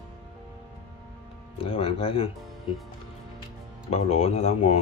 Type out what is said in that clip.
Đấy, các bạn thấy ha, bao lụa nó đã mòn.